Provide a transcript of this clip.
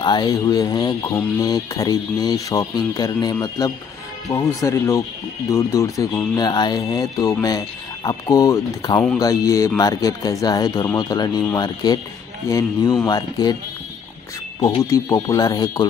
आए हुए हैं घूमने, खरीदने, शॉपिंग करने। मतलब बहुत सारे लोग दूर दूर से घूमने आए हैं। तो मैं आपको दिखाऊंगा ये मार्केट कैसा है, धर्मतला न्यू मार्केट। ये न्यू मार्केट बहुत ही पॉपुलर है।